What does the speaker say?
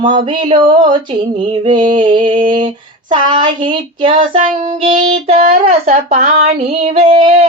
విలోచినివే, సాహిత్య సంగీత రసపాణివే.